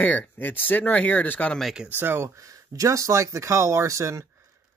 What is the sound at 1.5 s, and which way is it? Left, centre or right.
Speech, centre.